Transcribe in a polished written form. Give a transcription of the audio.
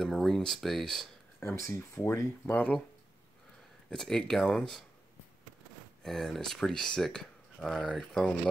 The Marinespace MC40 model. It's 8 gallons and it's pretty sick. I fell in love.